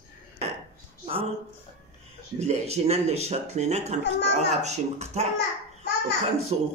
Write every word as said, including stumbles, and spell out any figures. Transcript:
آه بالعجينه اللي شاط لينا كنقطعوها بشي مقطع وكنزوقوها.